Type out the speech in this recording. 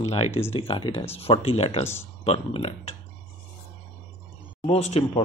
Light is regarded as 40 letters per minute. Most important.